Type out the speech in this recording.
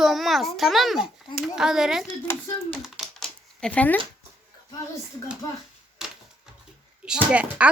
Olmaz, tamam mı? Al Eren. Efendim? Kapak üstü kapak. İşte.